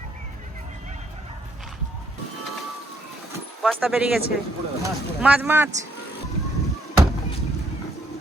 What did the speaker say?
বস্তা বেরিয়ে গেছে। মাছ মাছ।